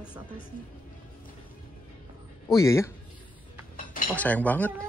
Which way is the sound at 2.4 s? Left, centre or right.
Centre.